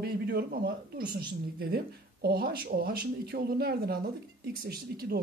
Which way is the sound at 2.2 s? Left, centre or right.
Right.